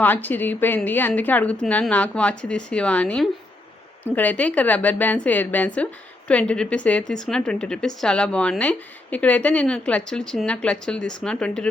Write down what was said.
Watch చిరిగిపోయింది, అందుకే అడుగుతున్నాను నాకు వాచ్ తీసివా అని. ఇక్కడైతే rubber bands, hair bands 20 rupees, ఏది తీసుకున్నా 20 రూపీస్, చాలా బాగున్నాయి. ఇక్కడైతే నేను క్లచ్లు, చిన్న క్లచ్లు తీసుకున్నాను 20.